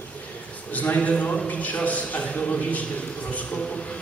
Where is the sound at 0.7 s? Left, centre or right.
Left.